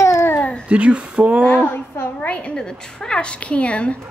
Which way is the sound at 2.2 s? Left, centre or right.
Left.